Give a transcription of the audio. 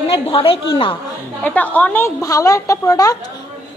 ধরে কিনা। এটা অনেক ভালো একটা প্রোডাক্ট।